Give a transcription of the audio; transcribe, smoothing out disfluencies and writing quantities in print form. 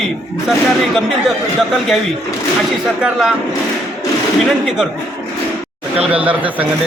सरकारने गंभीर दखल घ्यावी अशी सरकारला विनंती करतो. सकल बेलदारच्या संघटने.